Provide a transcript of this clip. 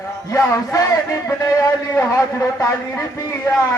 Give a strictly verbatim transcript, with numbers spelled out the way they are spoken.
ইয়া হুসেন ইবনে আলী হযরত আলীর পিয়া।